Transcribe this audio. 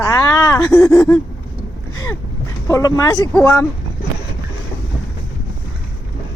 จ้า ผลไม้สิความ